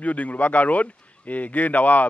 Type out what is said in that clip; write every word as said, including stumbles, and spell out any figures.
Building, Lubaga Road. E, genda wa.